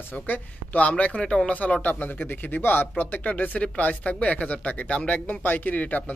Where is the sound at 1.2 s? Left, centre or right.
Centre.